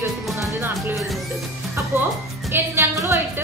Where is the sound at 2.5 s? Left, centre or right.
Right.